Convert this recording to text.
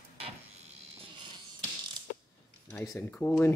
Nice and cool in